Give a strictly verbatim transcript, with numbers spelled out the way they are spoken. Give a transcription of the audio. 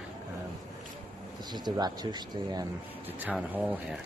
Um, this is the Ratusz, the, um, the town hall here.